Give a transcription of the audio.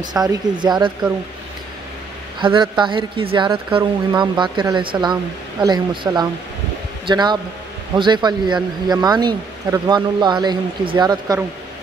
अंसारी की ज़ियारत करूँ, हज़रत ताहिर की ज़ियारत करूँ, इमाम बाकिर अलैहिस्सलाम अलैहिस्सलाम, जनाब हुज़ैफ़ा यमानी रज़वानुल्लाह अलैहिम की ज़ियारत करूँ।